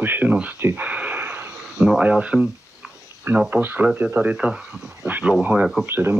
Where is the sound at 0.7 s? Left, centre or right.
Right.